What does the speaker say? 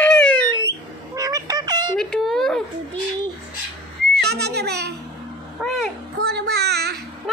Mithu.